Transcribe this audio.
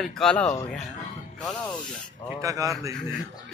काला हो गया। काला हो गया, चिट्टा कर लेंगे।